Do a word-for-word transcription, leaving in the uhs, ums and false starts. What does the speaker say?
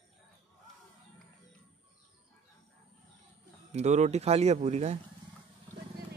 दो रोटी खा लिया पूरी का।